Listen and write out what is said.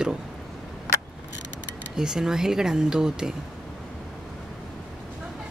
Ese no es el grandote.